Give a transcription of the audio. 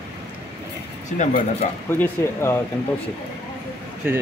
ꯁꯤ ꯅꯝꯕꯔ ꯅꯠꯇ꯭ꯔꯥ? ꯑꯩꯈꯣꯏꯒꯤꯁꯦ ꯀꯩꯅꯣ ꯇꯧꯁꯤ꯫ ꯁꯤꯁꯦ꯫